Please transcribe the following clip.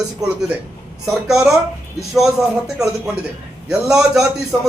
ಬಳಸಿಕೊಳ್ಳುತ್ತಿದೆ. ಸರ್ಕಾರ ವಿಶ್ವಾಸಾರ್ಹತೆ ಕಳೆದುಕೊಂಡಿದೆ. ಎಲ್ಲಾ ಜಾತಿ.